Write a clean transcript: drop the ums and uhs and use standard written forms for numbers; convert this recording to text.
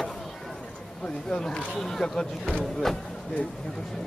普通に180キロぐらいで。